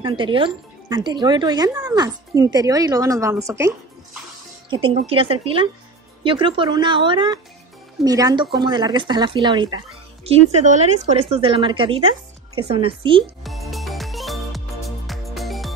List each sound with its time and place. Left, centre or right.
0.0 s a woman's voice: centre
13.4 s music: centre